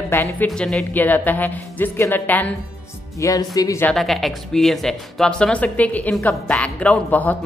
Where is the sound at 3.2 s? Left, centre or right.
Left.